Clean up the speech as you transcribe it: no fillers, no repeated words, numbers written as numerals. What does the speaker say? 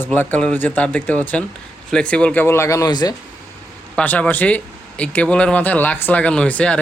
Black কালারের যে তার দেখতে পাচ্ছেন, ফ্লেক্সিবল কেবল লাগানো হয়েছে, পাশাপাশি এই কেবলের মাথায় লাক্স লাগানো হয়েছে। আর